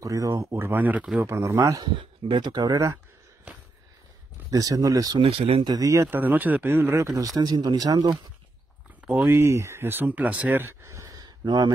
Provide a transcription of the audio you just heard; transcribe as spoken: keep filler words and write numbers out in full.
Recorrido urbano, recorrido paranormal. Beto Cabrera, deseándoles un excelente día, tarde, noche, dependiendo del horario que nos estén sintonizando. Hoy es un placer nuevamente.